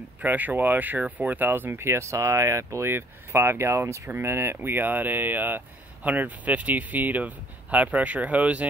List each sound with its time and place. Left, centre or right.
0.2 s speech: right